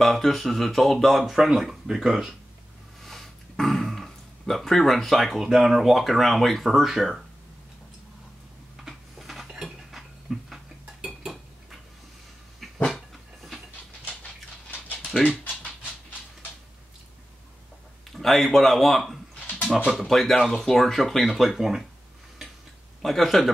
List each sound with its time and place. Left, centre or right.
0.0 s speech: centre
8.8 s a sound: centre
9.6 s cutlery: centre
12.7 s dog: centre
14.7 s dog: left
15.4 s a sound: left
18.1 s speech: centre
23.0 s speech: centre